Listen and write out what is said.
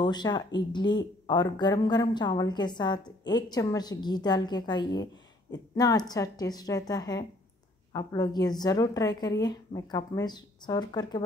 डोसा, इडली और गरम गरम चावल के साथ एक चम्मच घी डाल के खाइए, इतना अच्छा टेस्ट रहता है। आप लोग ये ज़रूर ट्राई करिए। मैं कप में सर्व करके।